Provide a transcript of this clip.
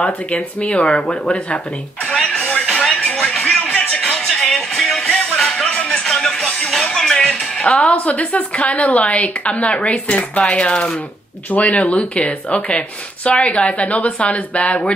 Against me, or what is happening? Oh, so this is kind of like I'm Not Racist by Joyner Lucas. Okay, sorry guys, I know the sound is bad. We're